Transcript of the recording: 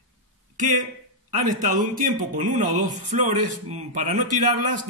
que han estado un tiempo con una o dos flores, para no tirarlas.